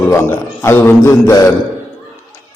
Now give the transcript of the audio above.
சொல்லுவாங்க. அது வந்து இந்த